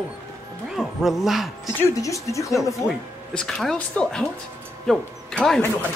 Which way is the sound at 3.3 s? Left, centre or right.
Centre.